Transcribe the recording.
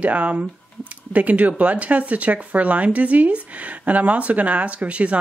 They can do a blood test to check for Lyme disease. And I'm also going to ask her if she's on.